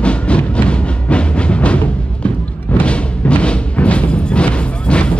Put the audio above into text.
(no speech)